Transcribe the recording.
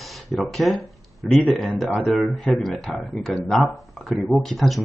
이렇게 lead and other heavy metal, 그러니까 납 그리고 기타.